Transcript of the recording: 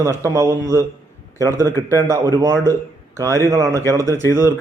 നഷ്ടമാകുന്നത്. കേരളത്തിന് കിട്ടേണ്ട ഒരുപാട് കാര്യങ്ങളാണ്, കേരളത്തിന് ചെയ്തു തീർക്കേണ്ട.